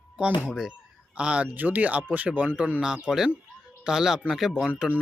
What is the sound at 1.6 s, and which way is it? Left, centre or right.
Speech, right.